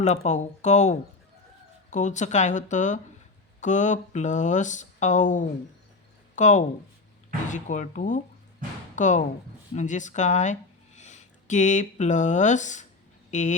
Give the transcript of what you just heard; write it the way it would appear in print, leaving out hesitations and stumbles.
ला पाहू. कौ. कौचं काय होतं? क प्लस औ, कौ is equal to कौ. म्हणजेच काय? के प्लस ए.